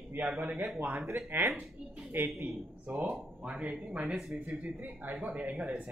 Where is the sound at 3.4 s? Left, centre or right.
Right.